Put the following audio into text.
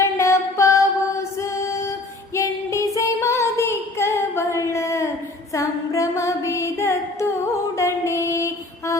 கணப்பவுசு எண்டிசை மதிக்க வள சம்பிரம விதத்துடனே.